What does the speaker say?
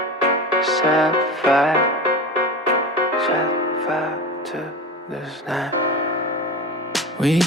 Set fire, set fire to this night. We